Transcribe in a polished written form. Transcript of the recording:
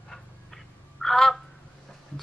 ครับ